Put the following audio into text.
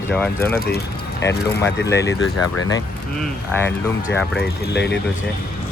જવાની જરૂર નથી, હેન્ડલૂમમાંથી જ લઈ લીધું છે આપણે, નહીં? આ હેન્ડલૂમ છે, આપણે અહીંથી જ લઈ લીધું છે.